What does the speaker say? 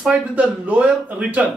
With the lower return.